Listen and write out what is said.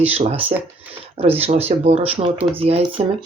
Розійшлося борошно тут з яйцями.